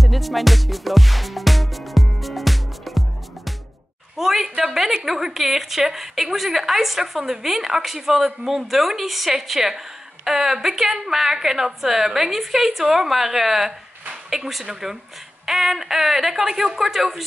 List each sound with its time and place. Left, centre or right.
0.0 s music: centre
4.2 s a woman's voice: centre